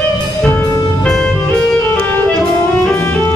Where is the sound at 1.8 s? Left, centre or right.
Left.